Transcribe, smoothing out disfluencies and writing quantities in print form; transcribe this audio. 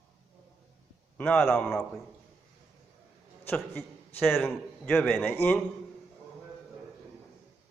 Ne ala amına koyayım? Çık şehrin göbeğine in.